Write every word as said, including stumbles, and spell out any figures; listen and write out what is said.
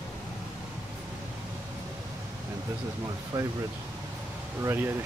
And this is my favorite radiator.